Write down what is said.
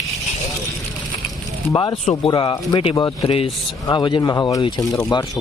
1200 પૂરા, બેટી 32. આ વજનમાં હવાળવી છે મિત્રો, 1200.